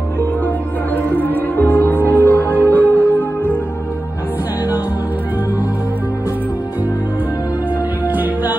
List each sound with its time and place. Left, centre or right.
1.1 s music: left
8.1 s music: right